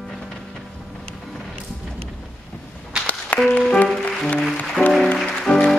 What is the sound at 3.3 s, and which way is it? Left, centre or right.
Music, left.